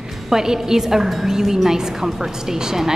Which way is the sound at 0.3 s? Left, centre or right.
Centre.